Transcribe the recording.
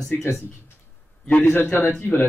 Assez classique. Il y a des alternatives à la